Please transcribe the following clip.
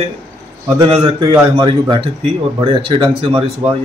मद्देनजर रखते हुए आज हमारी जो बैठक थी और बड़े अच्छे ढंग से हमारी सुबह।